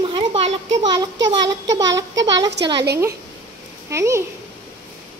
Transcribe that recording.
हमारे बालक के बालक के बालक के बालक के बालक चला लेंगे, है नी।